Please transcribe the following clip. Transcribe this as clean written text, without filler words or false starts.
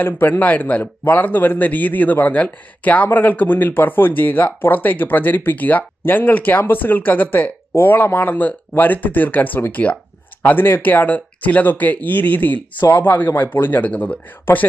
പെണ്ണായിരുന്നാലും വളർന്നു വരുന്ന രീതി എന്ന് പറഞ്ഞാൽ ക്യാമറകൾക്ക് മുന്നിൽ പെർഫോം ചെയ്യുക, പുറത്തേക്ക് പ്രചരിപ്പിക്കുക, ഞങ്ങൾ ക്യാമ്പസുകൾക്കകത്തെ ഓളമാണെന്ന് വരുത്തി തീർക്കാൻ ശ്രമിക്കുക. അതിനെയൊക്കെയാണ് ചിലതൊക്കെ ഈ രീതിയിൽ സ്വാഭാവികമായി പൊളിഞ്ഞടുങ്ങുന്നത്. പക്ഷേ